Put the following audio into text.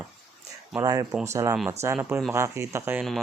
Marami pong salamat. Sana po ay makakita kayo ng mga